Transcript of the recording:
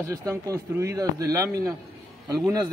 Están construidas de lámina, algunas.